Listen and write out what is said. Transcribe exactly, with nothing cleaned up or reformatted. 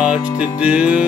Much to do.